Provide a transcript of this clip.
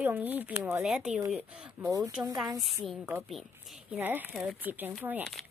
用依邊喎，你一定要冇中間線嗰邊。然後咧就要摺正方形。